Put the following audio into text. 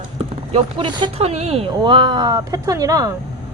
옆구리 패턴이, 와, 패턴이랑.